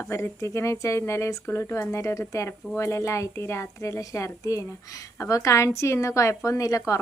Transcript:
അപ്പോൾ ഋത്വിക്കിനെ വെച്ചാൽ ഇന്നലെ സ്കൂളിൽ വന്നേരം ഒരു തിരപ്പ് പോലെല്ലാം ആയിട്ട് രാത്രിയെല്ലാം ഛർദി ചെയ്യുന്നു. അപ്പോൾ കാണിച്ച് ഇന്ന് കുഴപ്പമൊന്നുമില്ല,